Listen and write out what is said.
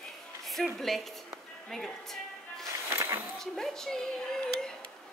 Solblekt med grått. Matchy matchy!